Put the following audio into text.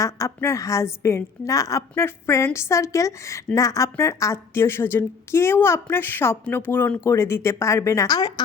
আপনার হাজবেন্ড, না আপনার ফ্রেন্ড সার্কেল, না আপনার আত্মীয় স্বজন, কেউ আপনার স্বপ্ন পূরণ করে দিতে পারবে না। আর